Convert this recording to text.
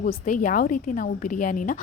ಯಾವ ರೀತಿ ನಾವು ಬಿರಿಯಾನಿನ.